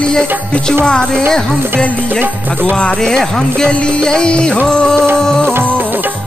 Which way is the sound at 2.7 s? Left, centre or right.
Centre.